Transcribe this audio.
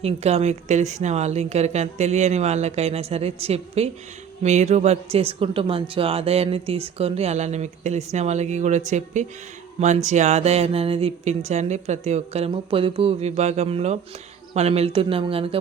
ఇంకా మీకు తెలిసిన వాళ్ళు, ఇంకెవరికైనా తెలియని వాళ్ళకైనా సరే చెప్పి మీరు వర్క్ చేసుకుంటూ మంచి ఆదాయాన్ని తీసుకోండి. అలానే మీకు తెలిసిన వాళ్ళకి కూడా చెప్పి మంచి ఆదాయాన్ని అనేది ఇప్పించండి. ప్రతి ఒక్కరము పొదుపు విభాగంలో మనం వెళ్తున్నాం కనుక.